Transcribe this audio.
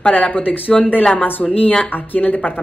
Para la protección de la Amazonía aquí en el departamento.